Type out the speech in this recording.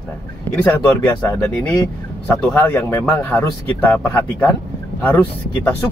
Nah, ini sangat luar biasa dan ini satu hal yang memang harus kita perhatikan, harus kita support.